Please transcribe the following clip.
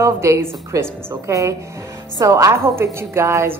12 days of Christmas, okay? So I hope that you guys